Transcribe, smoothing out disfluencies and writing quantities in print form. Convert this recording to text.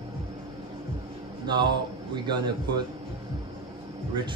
Now we're gonna put